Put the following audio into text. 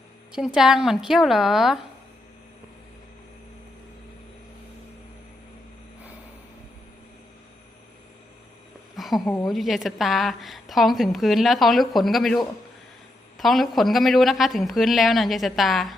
ชินจังหมันเขี้ยวเหรอ โอ้โหยายสตา ท้องถึงพื้นแล้วท้องหรือขนก็ไม่รู้ ท้องหรือขนก็ไม่รู้นะคะ ถึงพื้นแล้วนะยายสตา